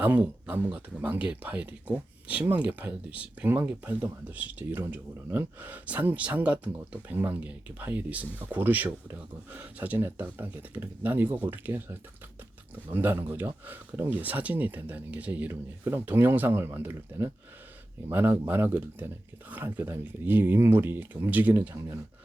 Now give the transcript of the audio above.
나무 같은 거 1만 개의 파일이 있고 10만 개 파일도 있어요. 100만 개 파일도 만들 수 있죠. 이론적으로는 산 같은 것도 100만 개 이렇게 파일이 있으니까 고르시오. 그래갖고 사진에 딱딱 이렇게 난 이거 고를게 해서 탁탁탁탁 놓는다는 거죠. 그럼 이게 사진이 된다는 게 제 이론이에요. 그럼 동영상을 만들 때는 만화 그릴 때는 이렇게 딱 그다음에 이 인물이 이렇게 움직이는 장면을.